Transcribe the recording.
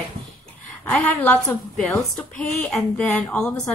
I had lots of bills to pay, and then all of a sudden